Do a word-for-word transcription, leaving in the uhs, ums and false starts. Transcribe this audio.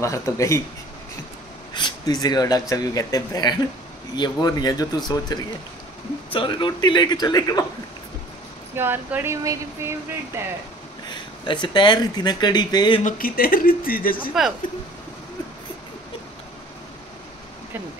बार तो गई, तीसरी बार डॉक्टर साहब यूँ कहते हैं बहन ये वो नहीं है जो तू सोच रही है। सारी रोटी लेके चले गए। यार कढ़ी मेरी फेवरेट है। ऐसे तैर रही थी ना कढ़ी पे, मक्खी तैर रही थी जैसे। गंदे।